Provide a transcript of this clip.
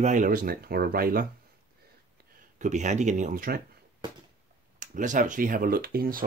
Railer, isn't it? Or a railer. Could be handy getting it on the track. But let's actually have a look inside.